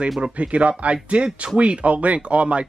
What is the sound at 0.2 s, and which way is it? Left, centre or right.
Speech, right.